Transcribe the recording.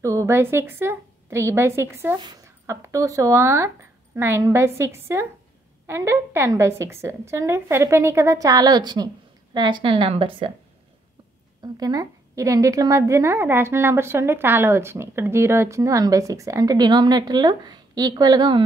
2/6, 3/6 up to so on 9/6 and 10/6. చూడండి, సరిపోయినాయి కదా, చాలా వచ్చినాయి రేషనల్ నెంబర్స్. ఓకేనా? ఈ రెండిట్ల మధ్యన రేషనల్ నెంబర్స్ చూడండి చాలా వచ్చినాయి. ఇక్కడ 0 వచ్చింది, 1/6, అంటే డినామినేటర్లు ఈక్వల్గా.